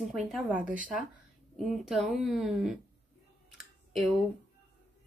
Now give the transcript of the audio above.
50 vagas, tá? Então, eu